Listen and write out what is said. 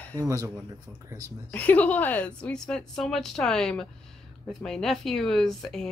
It was a wonderful Christmas. It was. We spent so much time with my nephews.